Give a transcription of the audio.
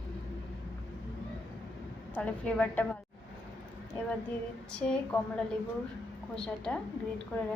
তাহলে ফ্লেভারটা ভালো। এবার দিয়ে দিচ্ছে কমলা লেবুর খোসাটা গ্রেট করে।